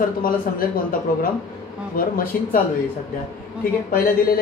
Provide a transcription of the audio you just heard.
तुम्हाला समजेल कोणता प्रोग्राम वर मशीन चालू आहे सध्या. ठीक आहे, पहिल्या दिलेल्या.